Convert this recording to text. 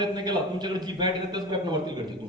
प्रयत्न केला, तुमच्याकडे जी बॅट आहे त्याच बॅटनं मारतील घरचे.